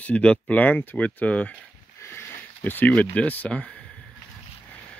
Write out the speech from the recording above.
See that plant with, you see with this, huh?